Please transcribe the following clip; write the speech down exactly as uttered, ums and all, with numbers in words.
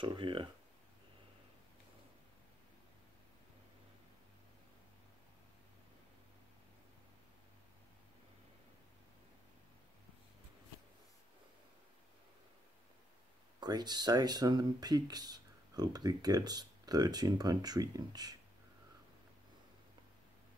So here. Great size on them peaks. Hope they get thirteen point three inch.